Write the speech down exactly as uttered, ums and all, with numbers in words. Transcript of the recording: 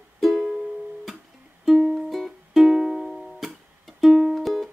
(no speech)